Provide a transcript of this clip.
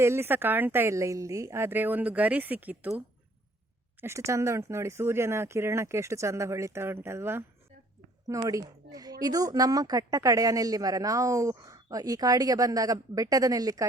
ಎಲ್ಲಿ ಸಹ ಕಾಣ್ತಾ ಇಲ್ಲ ಇಲ್ಲಿ, ಆದರೆ ಒಂದು ಗರಿ ಸಿಕ್ಕಿತ್ತು. ಎಷ್ಟು ಚಂದ ಉಂಟು ನೋಡಿ, ಸೂರ್ಯನ ಕಿರಣಕ್ಕೆ ಎಷ್ಟು ಚಂದ ಹೊಳಿತಾ ಉಂಟಲ್ವಾ ನೋಡಿ. ಇದು ನಮ್ಮ ಕಟ್ಟ ಕಡೆಯ ನೆಲ್ಲಿ ಮರ. ನಾವು ಈ ಕಾಡಿಗೆ ಬಂದಾಗ ಬೆಟ್ಟದ ನೆಲ್ಲಿಕಾಯಿ.